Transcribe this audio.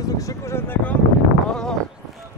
Krzyku żadnego? O.